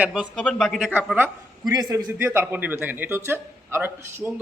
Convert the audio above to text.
Advance করবেন, বাকি টাকা আপনারা কুরিয়ার সার্ভিসে দিয়ে তারপর নেবেন। দেখেন এটা হচ্ছে আরো একটা সুন্দর।